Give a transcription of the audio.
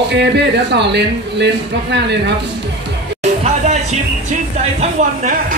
โอเคพี่เดี๋ยวต่อเลนล็อกหน้าเลยครับ ถ้าได้ชิมชื่นใจทั้งวันนะฮะ